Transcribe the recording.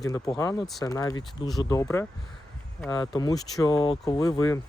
Непогано, це навіть дуже добре, тому що коли ви